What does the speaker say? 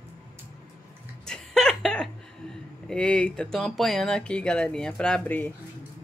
Eita, tô apanhando aqui, galerinha, pra abrir.